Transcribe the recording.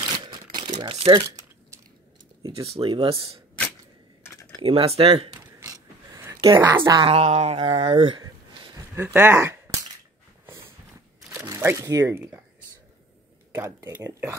Keymaster. You just leave us. Keymaster. Keymaster! Ah! I'm right here, you guys. God dang it. Ugh.